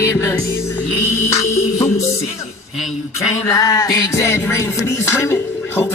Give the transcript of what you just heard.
Believe you sick and you can't lie. They exaggerating for these women. Hoping.